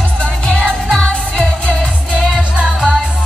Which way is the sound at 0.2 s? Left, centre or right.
Left.